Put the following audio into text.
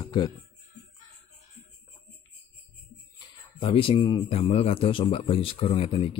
Saged. Tapi sing damel kados ombak banyu segara ngeten iki.